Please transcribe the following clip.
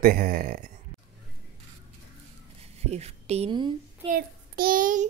हैं। 15, 15।